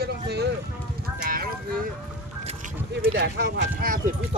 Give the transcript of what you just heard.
ก็ต้องซื้อ จ่าก็ต้องซื้อ พี่ไปแดกข้าวผัด50พี่